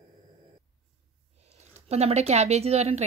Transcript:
അപ്പോൾ നമ്മുടെ ക്യാബേജ് തോരൻ.